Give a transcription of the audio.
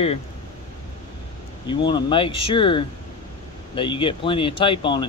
You want to make sure that you get plenty of tape on it.